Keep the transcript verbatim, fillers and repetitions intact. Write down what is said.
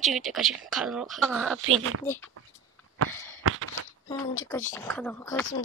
찍을 때까지 가도록 하겠습니다. 앞에 있는데 문제까지 가도록 하겠습니다.